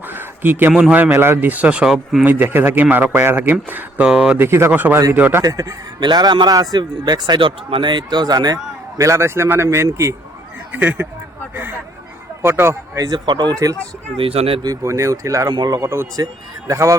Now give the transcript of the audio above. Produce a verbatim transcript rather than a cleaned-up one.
কি কেমন হয় মেলার দৃশ্য সব মুই দেখে থাকিম আৰু কয়া থাকিম। তো দেখি থাকো সবাই ভিডিওটা। মেলার আমরা আছি ব্যাক সাইডত, মানে এইটো জানে মেলাত আসলে মানে মেইন কি ফটো। এই যে ফটো উঠিল দুইজনে, দুই বোনে উঠিল আৰু মোৰ লগতো উঠছে, দেখা পাব।